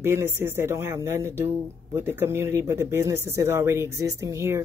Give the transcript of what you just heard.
Businesses that don't have nothing to do with the community, but the businesses that's already existing here.